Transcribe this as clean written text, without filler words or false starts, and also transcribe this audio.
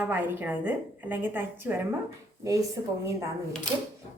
അളവായിരിക്കണം ഇത്, അല്ലെങ്കിൽ തയ്ച്ച് വരുമ്പോൾ ലേസ് പൊങ്ങിയും താന്നു ഇരിക്കും.